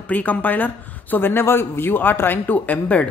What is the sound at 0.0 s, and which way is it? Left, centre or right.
Speech, left.